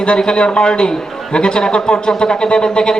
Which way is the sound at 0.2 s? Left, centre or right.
Left.